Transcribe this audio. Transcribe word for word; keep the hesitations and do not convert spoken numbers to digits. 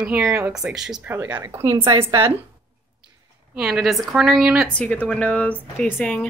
Here, it looks like she's probably got a queen size bed. And it is a corner unit, so you get the windows facing.